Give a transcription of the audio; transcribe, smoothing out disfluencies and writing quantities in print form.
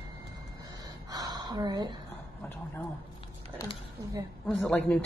All right. I don't know. Okay. Was it like new?